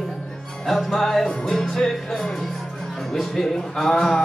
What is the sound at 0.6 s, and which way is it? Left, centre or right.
Speech, centre.